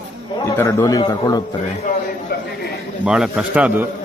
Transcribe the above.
ಈ ಥರ ಡೋಲಿಲಿ ಕರ್ಕೊಂಡು ಹೋಗ್ತಾರೆ. ಭಾಳ ಕಷ್ಟ ಅದು.